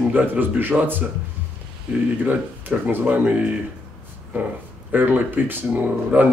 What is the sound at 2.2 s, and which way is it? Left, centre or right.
Speech, right.